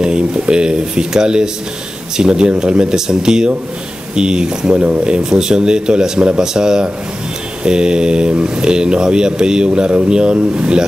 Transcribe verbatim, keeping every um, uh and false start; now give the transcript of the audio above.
Eh, fiscales, si no tienen realmente sentido. Y bueno, en función de esto, la semana pasada eh, eh, nos había pedido una reunión la